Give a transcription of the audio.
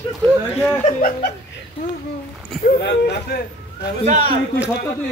তুই সত্য তুই।